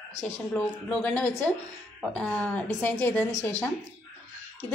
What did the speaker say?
ശേഷം glue gun വെച്ച് design ചെയ്തതിന് ശേഷം ഇത്.